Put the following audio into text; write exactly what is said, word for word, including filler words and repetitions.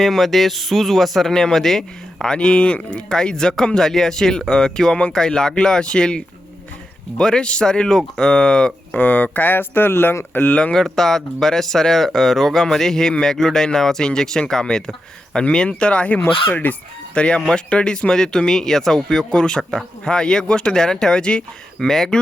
मध्ये सूज वसरण्यामध्ये आणि काही जखम झाली असेल अ, किंवा मग काही लागलं असेल, बरेच सारे लोक अ, अ, काय असतं, लंग लंगडतात, बऱ्याच साऱ्या अ, रोगामध्ये हे मॅग्लोडाईन नावाचं इंजेक्शन काम येतं. आणि मेन तर आहे मस्टर्डिस, तर या मस्टर्डिसमध्ये तुम्ही याचा उपयोग करू शकता. हा एक गोष्ट ध्यानात ठेवायची, मॅग्लो.